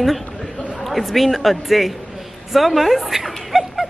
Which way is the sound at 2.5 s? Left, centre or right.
Centre.